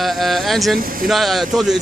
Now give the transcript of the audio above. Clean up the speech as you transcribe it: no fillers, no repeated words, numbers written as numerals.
engine. You know, I told you.